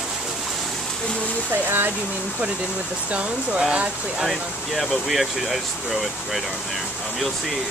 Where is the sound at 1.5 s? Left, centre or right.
Right.